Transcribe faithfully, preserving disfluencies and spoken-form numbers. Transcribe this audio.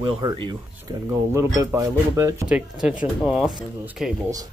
Will hurt you. Just gonna go a little bit by a little bit, take the tension off of those cables.